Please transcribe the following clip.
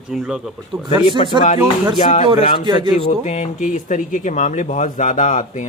जुंडला का पटवारी। तो घर से सर क्यों, घर से क्यों अरेस्ट किया गया उसको? होते हैं इनके इस तरीके के मामले बहुत ज्यादा आते हैं।